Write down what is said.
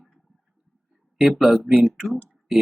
A plus B into A.